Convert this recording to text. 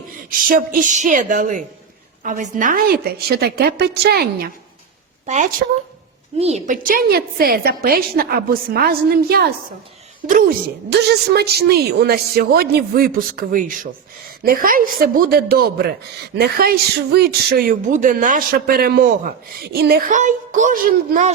Щоб іще дали. А ви знаєте, що таке печення? Печиво? Ні, печення — це запечене або смажене м'ясо. Друзі, дуже смачний у нас сьогодні випуск вийшов. Нехай все буде добре, нехай швидшою буде наша перемога. І нехай кожен наш.